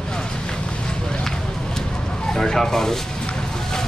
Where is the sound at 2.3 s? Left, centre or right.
Centre.